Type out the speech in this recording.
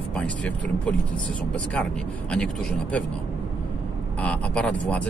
W państwie, w którym politycy są bezkarni, a niektórzy na pewno, a aparat władzy.